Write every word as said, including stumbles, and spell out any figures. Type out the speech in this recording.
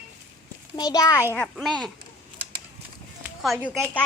ไม่ได้ครับแม่ ขออยู่ใกล้ๆ